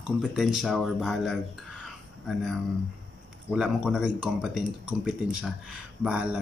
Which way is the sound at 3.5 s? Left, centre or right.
Centre.